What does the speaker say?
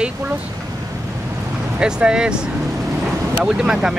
Vehículos. Esta es la última camioneta.